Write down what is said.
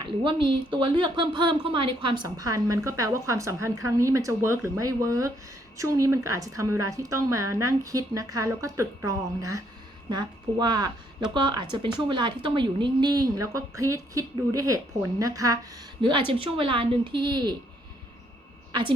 หรือว่ามีตัวเลือกเพิ่มเข้ามาในความสัมพันธ์ มันก็แปลว่าความสัมพันธ์ครั้งนี้มันจะ work หรือไม่ work ช่วงนี้มันก็อาจจะทำเวลาที่ต้องมานั่งคิดนะคะ แล้วก็ตรึกตรองนะเพราะว่าแล้วก็อาจจะเป็นช่วงเวลาที่ต้องมาอยู่นิ่งๆ แล้วก็คิดดูด้วยเหตุผลนะคะ หรืออาจจะเป็นช่วงเวลาหนึ่งที่ อาจจะ